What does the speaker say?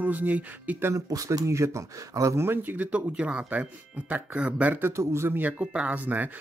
Z něj i ten poslední žeton. Ale v momentě, kdy to uděláte, tak berte to území jako prázdné.